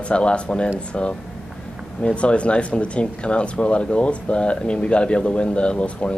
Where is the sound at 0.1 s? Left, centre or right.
Left.